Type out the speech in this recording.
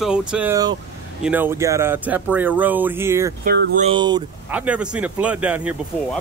Hotel. You know, we got Taperia Road here, Third Road. I've never seen a flood down here before.